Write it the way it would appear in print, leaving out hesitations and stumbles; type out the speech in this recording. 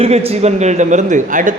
மிருக ஜீவன்களிடமிருந்து அடுத்த.